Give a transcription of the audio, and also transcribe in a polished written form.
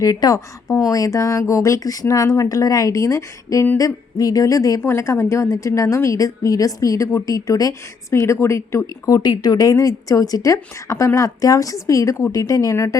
കേട്ടോ. അപ്പോൾ ഏതാ ഗോകുൽ കൃഷ്ണ എന്ന് പറഞ്ഞിട്ടുള്ള ഒരു ഐഡിയിൽ നിന്ന് രണ്ട് വീഡിയോയിൽ ഇതേപോലെ കമൻറ്റ് വന്നിട്ടുണ്ടായിരുന്നു, വീഡിയോ സ്പീഡ് കൂട്ടിയിട്ടൂടെ, സ്പീഡ് കൂട്ടിയിട്ടൂടെ എന്ന് ചോദിച്ചിട്ട്. അപ്പോൾ നമ്മൾ അത്യാവശ്യം സ്പീഡ് കൂട്ടിയിട്ട് തന്നെയാണ് കേട്ടോ.